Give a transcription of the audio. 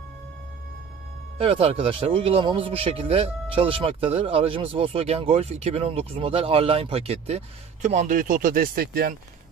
Evet arkadaşlar, uygulamamız bu şekilde çalışmaktadır. Aracımız Volkswagen Golf 2019 model R-Line paketli. Tüm Android Auto destekleyen